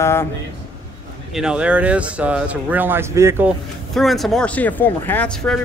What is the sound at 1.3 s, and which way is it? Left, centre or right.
Speech, centre.